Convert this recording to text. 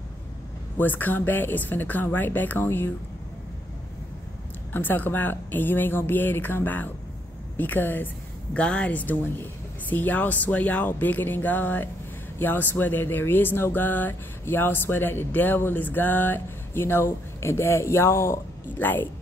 What's come back is finna come right back on you. I'm talking about, and you ain't gonna be able to come out because God is doing it. See, y'all swear y'all bigger than God. Y'all swear that there is no God. Y'all swear that the devil is God, you know, and that y'all, like,